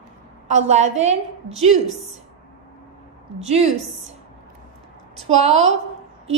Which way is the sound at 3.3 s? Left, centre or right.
Right.